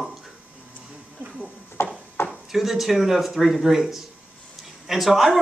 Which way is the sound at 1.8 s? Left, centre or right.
Left.